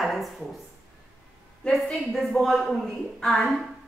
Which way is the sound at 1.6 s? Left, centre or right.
Centre.